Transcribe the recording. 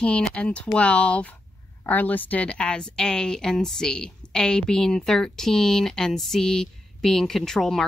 And 12 are listed as A and C. A being 13 and C being control marker.